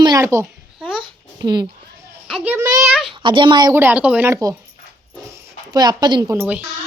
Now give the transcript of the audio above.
పోయినాడు పో. అజయ్ మాయ కూడా ఆడుకో పోయినాడు పో. పోయి అప్ప తినిపో నువ్వు పోయి.